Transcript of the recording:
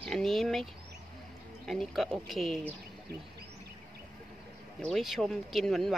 อันนี้ก็โอเคอยู่นี่ เดี๋ยวไว้ชมกินหวานๆ